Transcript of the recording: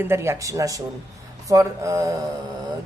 In the reaction are shown. For